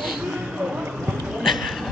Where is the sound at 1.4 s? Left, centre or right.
Centre.